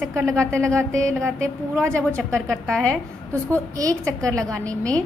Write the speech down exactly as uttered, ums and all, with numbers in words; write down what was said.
चक्कर लगाते लगाते लगाते पूरा जब वो चक्कर करता है तो उसको एक चक्कर लगाने में।